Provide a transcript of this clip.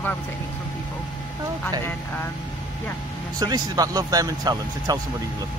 Techniques from people. Okay. And then, yeah. And then So this is about love them and tell them. So tell somebody you love them.